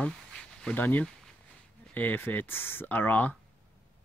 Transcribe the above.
For Daniel, if it's a raw.